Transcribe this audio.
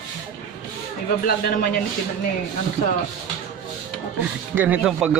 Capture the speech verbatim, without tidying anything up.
Iba-vlog na naman yan ni, ni ano sa Ganitong pag